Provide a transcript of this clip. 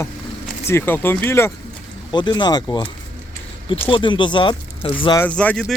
В цих автомобілях одинакова. Підходимо до ззаді.